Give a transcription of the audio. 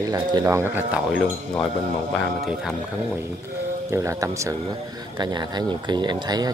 Là chị Loan rất là tội luôn, ngồi bên mộ ba mà thì thầm khấn nguyện như là tâm sự. Cả nhà thấy nhiều khi em thấy.